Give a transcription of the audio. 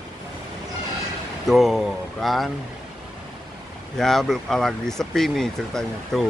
Tuh kan. Ya belum lagi sepi nih ceritanya tuh.